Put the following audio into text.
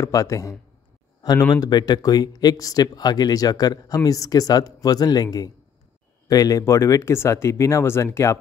कर पाते हैं। हनुमंत बैठक को ही एक स्टेप आगे ले जाकर हम इसके साथ वजन लेंगे। पहले बॉडी वेट के साथ ही बिना वजन के आप।